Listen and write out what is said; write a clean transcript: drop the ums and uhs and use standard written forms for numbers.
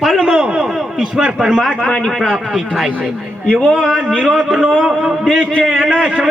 પલમાં ઈશ્વર પરમાત્માની પ્રાપ્તિ થાય છે. એવો આ નિરોધનો દેશ છે. એના.